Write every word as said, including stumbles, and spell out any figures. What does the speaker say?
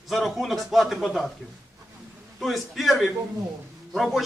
За рахунок сплати податків. Тобто перший робочий.